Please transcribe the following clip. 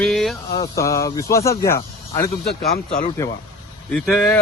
तुम्ही विश्वासात घ्या आणि तुमचं काम चालू ठेवा. इथे.